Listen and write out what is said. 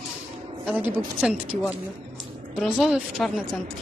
A taki był w centki ładny. Brązowy w czarne centki.